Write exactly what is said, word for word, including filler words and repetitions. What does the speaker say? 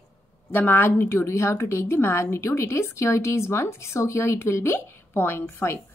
The magnitude, we have to take the magnitude. It is here it is one, so here it will be zero point five.